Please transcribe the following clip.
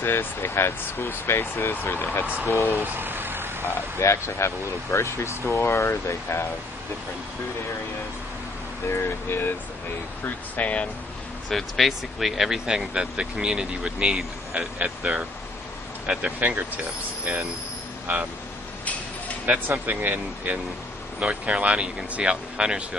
They had school spaces, or they had schools. They actually have a little grocery store. They have different food areas. There is a fruit stand. So it's basically everything that the community would need at their fingertips. And that's something in North Carolina you can see out in Huntersville.